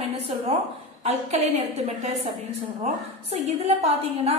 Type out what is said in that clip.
என்ன சொல்றோம்? Alkaline earth metals அப்படின்னு சொல்றோம். ஸோ இதுல பாத்தீங்கன்னா